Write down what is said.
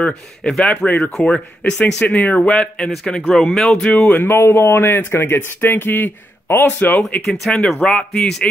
Evaporator core. This thing's sitting here wet and it's going to grow mildew and mold on it. It's going to get stinky. Also, it can tend to rot these